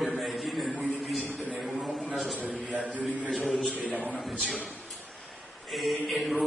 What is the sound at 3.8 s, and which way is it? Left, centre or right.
Speech, left.